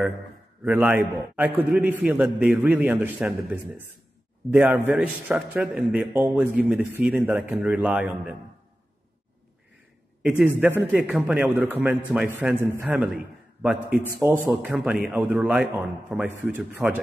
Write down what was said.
Reliable. I could really feel that they really understand the business. They are very structured and they always give me the feeling that I can rely on them. It is definitely a company I would recommend to my friends and family, but it's also a company I would rely on for my future projects.